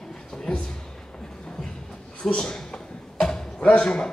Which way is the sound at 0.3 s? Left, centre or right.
Centre.